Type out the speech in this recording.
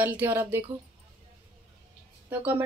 थी और अब देखो तो कमेंट।